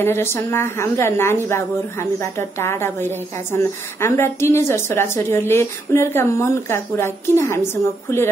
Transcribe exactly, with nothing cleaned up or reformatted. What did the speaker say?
जेनेरेसनमा हाम्रा नानी बाबुहरू हामीबाट टाढा भइरहेका छन्। हाम्रा टिनेजर छोराछोरीहरूले उनीहरूका मनका कुरा किन हामीसँग खुलेर।